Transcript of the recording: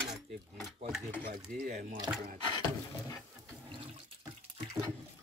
Ma te pode, pode, é, ma.